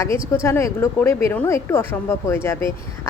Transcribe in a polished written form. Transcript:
Luggage গোছানো এগুলো করে বেরোনো একটু অসম্ভব হয়ে যাবে।